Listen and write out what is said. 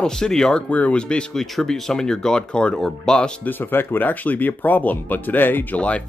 Battle City arc, where it was basically tribute summon your god card or bust, this effect would actually be a problem, but today, July